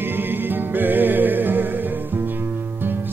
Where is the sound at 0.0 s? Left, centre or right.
Right.